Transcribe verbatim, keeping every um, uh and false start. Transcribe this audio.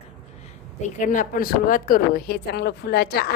तर इकडनं आपण सुरुवात करू. हे चांगलं फुलाच्या.